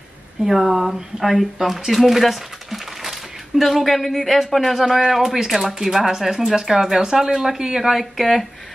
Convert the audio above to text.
Ja ai hitto. Siis mun pitäis lukea nyt niitä espanjan sanoja ja opiskellakin vähän se. Mun pitäis käydä vielä salillakin ja kaikkea.